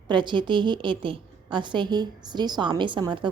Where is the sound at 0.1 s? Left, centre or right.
Centre.